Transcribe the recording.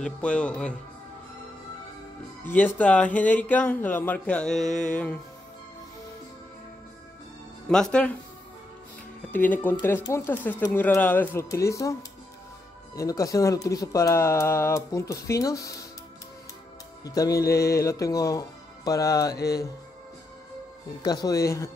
Le puedo. Y esta genérica de la marca Master. Este viene con tres puntas. Este muy rara vez lo utilizo. En ocasiones lo utilizo para puntos finos. Y también lo tengo para en caso de